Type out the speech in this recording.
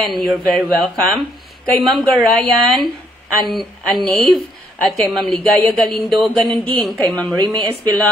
You're very welcome. Kay Ma'am Garayan Anave at kay Ma'am Ligaya Galindo, ganun din kay Ma'am Remy.